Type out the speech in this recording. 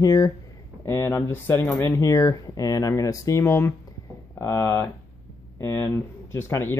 Here, and I'm just setting them in here, and I'm gonna steam them and just kind of eat.